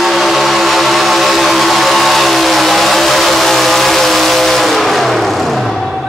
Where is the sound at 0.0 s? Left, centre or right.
Centre.